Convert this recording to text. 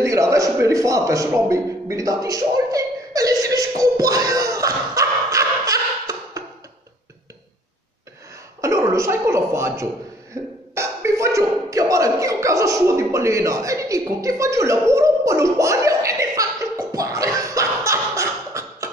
Dire: "Adesso mi rifate, se no mi ridate i soldi", e lei se ne scappa. Allora lo sai cosa faccio? Mi faccio chiamare anch'io a casa sua di balena e gli dico: "Ti faccio il lavoro, poi lo sbaglio e mi faccio scopare."